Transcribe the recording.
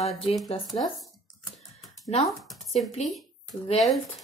J plus plus. Now simply wealth.